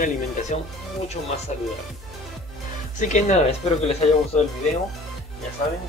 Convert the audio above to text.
Alimentación mucho más saludable. Así que nada, espero que les haya gustado el video. Ya saben,